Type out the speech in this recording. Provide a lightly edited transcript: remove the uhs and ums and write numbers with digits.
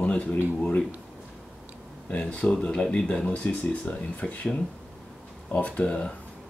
Owner is very worried, and so the likely diagnosis is infection of the